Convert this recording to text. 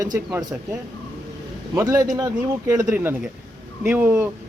Forensic ಮಾಡ್ಸೋಕ್ಕೆ ಮೊದಲನೇ ದಿನ ನೀವು ಕೇಳಿದ್ರಿ ನನಗೆ, ನೀವು.